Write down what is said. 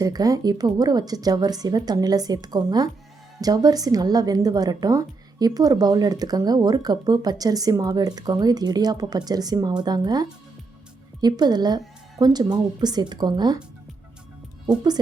இருக்கேன். இப்போ ஊற வச்ச ஜவ்வரிசியை தண்ணியில் சேர்த்துக்கோங்க. ஜவ்வரிசி நல்லா வெந்து வரட்டும். இப்போ ஒரு பவுல் எடுத்துக்கோங்க. ஒரு கப்பு பச்சரிசி மாவு எடுத்துக்கோங்க. இது இடியாப்ப பச்சரிசி மாவு தாங்க. இப்போ இதில் கொஞ்சமாக உப்பு சேர்த்துக்கோங்க. உப்பு.